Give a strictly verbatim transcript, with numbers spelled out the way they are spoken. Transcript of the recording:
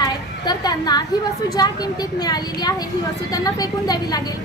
तर त्यांना ही वस्तू ज्या किमतीत मिळालेली आहे ही वस्तू त्यांना फेकून द्यावी लागेल.